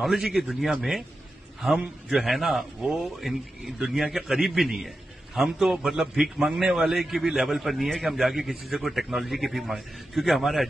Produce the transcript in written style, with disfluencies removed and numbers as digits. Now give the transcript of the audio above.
Technology की दुनिया में हम जो है ना वो इन दुनिया के करीब भी नहीं है। हम तो मतलब भीख मांगने वाले की भी लेवल पर नहीं है कि हम जाके किसी से कोई टेक्नोलॉजी की भीख मांगे, क्योंकि हमारा।